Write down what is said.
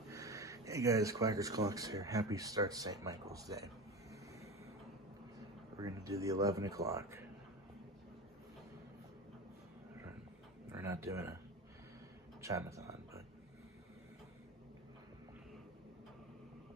Hey guys, Quackers Clocks here. Happy start St. Michael's Day. We're going to do the 11 o'clock. We're not doing a chimathon, but.